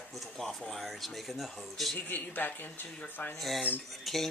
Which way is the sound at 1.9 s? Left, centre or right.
Left.